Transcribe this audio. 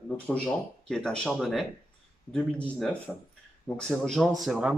Notre Jean, qui est un Chardonnay 2019. Donc c'est Jean, c'est vraiment